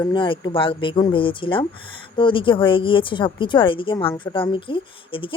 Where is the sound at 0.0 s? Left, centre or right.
Centre.